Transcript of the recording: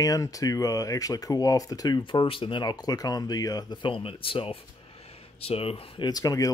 To actually cool off the tube first, and then I'll click on the filament itself. So it's going to get a